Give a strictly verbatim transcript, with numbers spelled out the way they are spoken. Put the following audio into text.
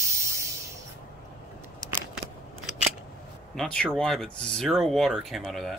Not sure why, but zero water came out of that.